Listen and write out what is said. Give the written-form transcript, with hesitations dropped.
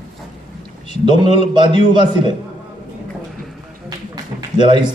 Și domnul Badiu Vasile, de la